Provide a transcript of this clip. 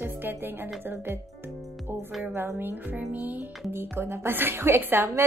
Just getting a little bit overwhelming for me. Hindi ko napasa yung exam.